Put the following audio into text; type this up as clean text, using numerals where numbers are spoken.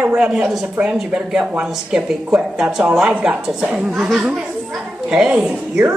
A redhead as a friend, you better get one, Skippy, quick. That's all I've got to say. Hey, you're